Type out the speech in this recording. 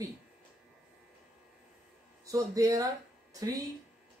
So there are three